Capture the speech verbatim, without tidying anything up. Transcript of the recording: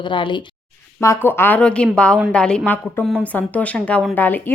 కుదరాలి, మాకు ఆరోగ్యం బాగుండాలి, మా కుటుంబం సంతోషంగా ఉండాలి.